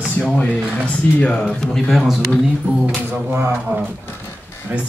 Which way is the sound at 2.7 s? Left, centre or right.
Right.